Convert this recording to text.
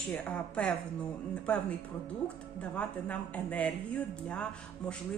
Певний продукт давати нам енергію для можливості.